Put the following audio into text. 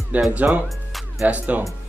That jump, that's them.